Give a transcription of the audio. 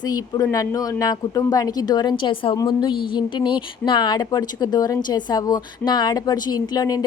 ఇప్పుడు నన్ను నా కుటుంబానికి దూరం చేసావు. ముందు ఈ ఇంటిని నా ఆడపడుచుకు దూరం చేసావు. నా ఆడపడుచు ఇంట్లో నుండి.